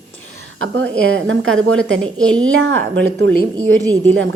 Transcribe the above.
അപ്പോൾ നമുക്കതുപോലെ തന്നെ എല്ലാ വെളുത്തുള്ളിയും ഈ ഒരു രീതിയിൽ നമുക്ക്